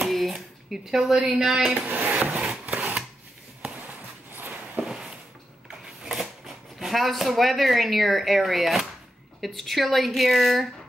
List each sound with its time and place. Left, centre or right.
0.1 s speech: centre
1.9 s speech: right
2.3 s wood: centre
4.7 s walk: centre
6.0 s a woman's voice: centre